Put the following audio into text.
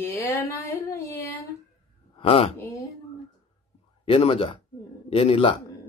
ಏನೋ ಇಲ್ಲ, ಏನು. ಹಾ. ಏನು? ಏನು ಮಜಾ ಏನಿಲ್ಲ.